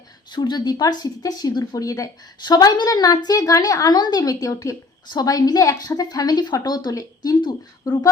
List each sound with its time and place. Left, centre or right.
0.3 s a woman's voice: left
5.0 s a woman's voice: left